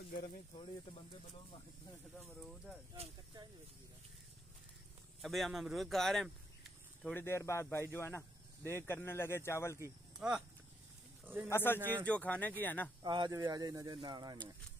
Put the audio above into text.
गर्मी थोड़ी तो बंदे बलो अमरूद है। अभी हम अमरूद खा रहे हैं, थोड़ी देर बाद भाई जो है ना देग करने लगे चावल की। असल चीज जो खाने की है ना। आज भी आ जाए नजर ना आना।